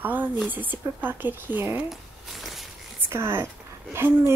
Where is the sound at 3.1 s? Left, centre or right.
Right.